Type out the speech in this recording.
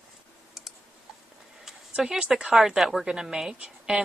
So here's the card that we're going to make, and